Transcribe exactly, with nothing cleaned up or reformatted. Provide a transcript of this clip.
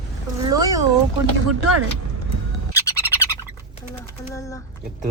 ഉള്ളോയോ, കുഞ്ഞു കുട്ടുവാണ്. അല്ല അല്ല അല്ല. എത്ര?